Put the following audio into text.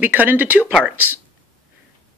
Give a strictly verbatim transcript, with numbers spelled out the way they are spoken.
Be cut into two parts.